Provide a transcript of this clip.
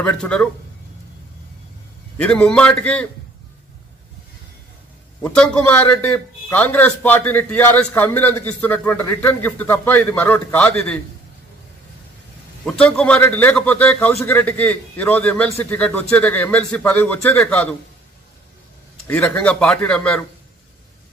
పెడుతున్నారు. ఇది ముమ్మాటికి ఉత్తమ్ కుమార్ రెడ్డి కాంగ్రెస్ పార్టీని టీఆర్ఎస్ అమ్మినందుకు ఇస్తున్నటువంటి రిటర్న్ గిఫ్ట్ తప్ప ఇది మరోటి కాదు. ఇది ఉత్తమ్ కుమార్ రెడ్డి లేకపోతే కౌశిక్ రెడ్డికి ఈరోజు ఎమ్మెల్సీ టికెట్ వచ్చేదే, ఎమ్మెల్సీ పదవి వచ్చేదే కాదు. ఈ రకంగా పార్టీని అమ్మారు.